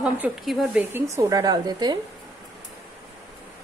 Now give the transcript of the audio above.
हम चुटकी भर बेकिंग सोडा डाल देते हैं।